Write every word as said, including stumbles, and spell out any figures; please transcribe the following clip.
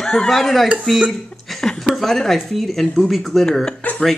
Provided I feed, provided I feed and booby glitter break.